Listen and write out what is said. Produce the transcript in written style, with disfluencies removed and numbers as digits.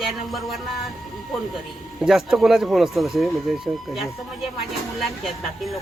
त्या नंबरवर ना फोन करी. जास्त कोणाचे फोन असतात असे म्हणजे असे कसे? जास्त म्हणजे माझ्या मुलांच्याच, बाकी.